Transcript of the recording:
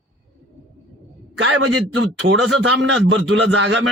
काय म्हणजे तू थोडस थांब ना. बरं, तुला जागा.